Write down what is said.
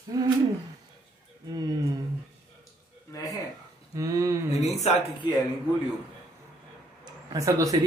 Né? Ninguém sabe o que que é, ele engoliu. Essa doceria.